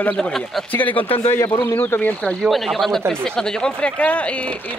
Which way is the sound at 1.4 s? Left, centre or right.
Left.